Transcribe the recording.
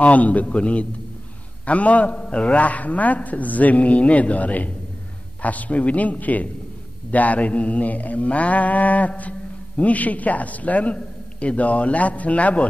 عام بکنید، اما رحمت زمینه داره. پس می‌بینیم که در نعمت می‌شه که اصلا عدالت نباشه.